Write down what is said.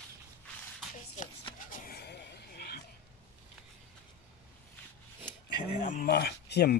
Amma hiam.